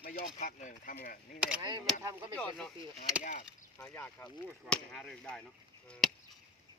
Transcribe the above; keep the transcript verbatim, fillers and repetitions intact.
ไม่ยอมพักเลยทำงานนี่แหละ ไม่ไม่ทำก็ไม่เสร็จสักที หายาก หายากครับ โอ้ยกว่าจะหาเรื่องได้เนาะ เออ